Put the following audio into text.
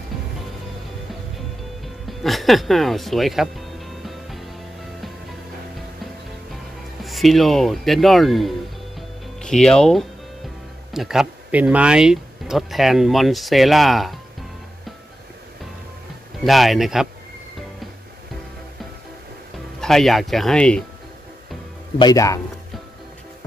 สวยครับ ฟิโลเดนดรอน เขียว นะครับเป็นไม้ทดแทนมอนเซล่า ได้นะครับ ถ้าอยากจะให้ ใบด่าง